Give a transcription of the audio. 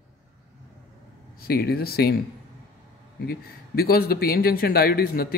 See, it is the same. Okay, because the PN junction diode is nothing.